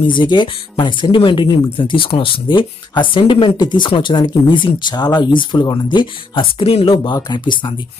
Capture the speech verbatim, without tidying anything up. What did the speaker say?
మ్యూజికే మన సెంటిమెంట్ ని తీసుకుని వస్తుంది. ఆ సెంటిమెంట్ తీసుకుని వచ్చేదానికి మ్యూజిక్ చాలా యూస్ఫుల్ గా ఉంది. ఆ స్క్రీన్ లో బాగా కనిపిస్తుంది.